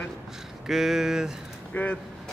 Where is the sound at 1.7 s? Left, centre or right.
Left.